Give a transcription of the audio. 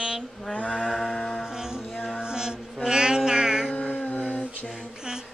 Round yon virgin.